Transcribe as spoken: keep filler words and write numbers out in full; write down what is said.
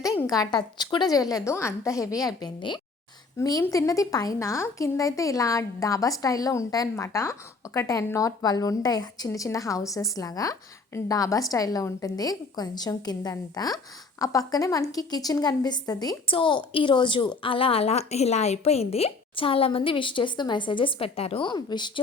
అయితే ఇంకా టచ్ కూడా చేయలేదు, అంత హెవీ అయిపోయింది. మేము తిన్నది పైన, కింద అయితే ఇలా డాబా స్టైల్లో ఉంటాయన్నమాట. ఒక ten are twelve ఉంటాయి చిన్న చిన్న హౌసెస్ లాగా, డాబా స్టైల్లో ఉంటుంది కొంచెం కిందంతా. ఆ పక్కనే మనకి కిచెన్ కనిపిస్తుంది. సో ఈరోజు అలా అలా ఇలా అయిపోయింది. చాలామంది విష్ చేస్తూ మెసేజెస్ పెట్టారు. విష్.